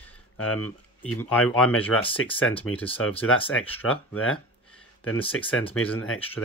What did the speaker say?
I measure out 6 centimeters, so obviously that's extra there. Then the 6 centimeters and extra.